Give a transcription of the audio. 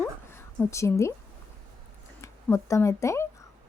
వచ్చింది. మొత్తం అయితే.